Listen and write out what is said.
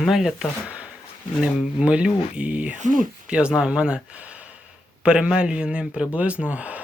Мелята, ним мелю і, ну, я знаю, в мене перемелюю ним приблизно.